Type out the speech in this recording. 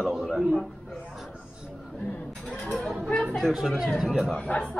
搂着呗。这个吃的其实挺简单的。